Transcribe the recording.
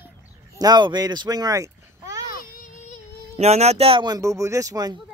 No, Vaeda, swing right. No, not that one, boo-boo. This one.